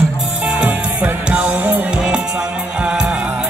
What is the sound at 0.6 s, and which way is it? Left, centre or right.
Music, right.